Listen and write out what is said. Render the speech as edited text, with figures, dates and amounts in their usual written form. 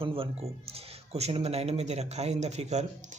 1 को। Question number 9 में दे रखा है, in the figure.